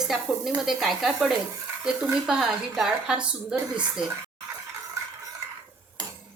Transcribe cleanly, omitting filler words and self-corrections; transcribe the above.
त्या फोडणीमध्ये काय काय पडेल ते तुम्ही पहा. ही डाळ फार सुंदर दिसते.